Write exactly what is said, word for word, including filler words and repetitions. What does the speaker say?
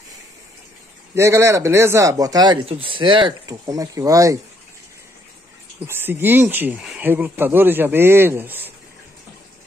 E aí, galera, beleza? Boa tarde, tudo certo? Como é que vai? O seguinte, recrutadores de abelhas.